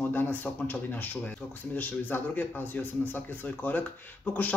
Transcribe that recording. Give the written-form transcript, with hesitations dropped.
Danas okončali našu vezu. Kako sam izašao iz zadruge, pazio sam na svaki svoj korak, pokušavao